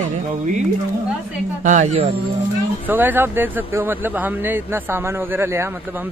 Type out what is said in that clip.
हाँ, ये वाली, ये वाली। सो गाइस, आप देख सकते हो, मतलब हमने इतना सामान वगैरह लिया, मतलब हम।